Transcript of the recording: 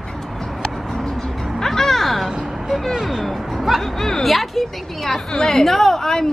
Uh-uh. Mm-mm. Mm-mm. Yeah, I keep thinking I slick. No, I'm.